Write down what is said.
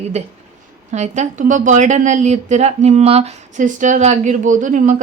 ಇದೆ, ಆಯಿತಾ? ತುಂಬ ಬರ್ಡನಲ್ಲಿ ಇರ್ತೀರ. ನಿಮ್ಮ ಸಿಸ್ಟರ್ ಆಗಿರ್ಬೋದು, ನಿಮ್ಮ.